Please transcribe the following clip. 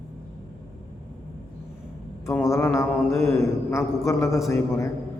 இப்போ முதல்ல நான் குக்கரில் தான் செய்ய போகிறேன்.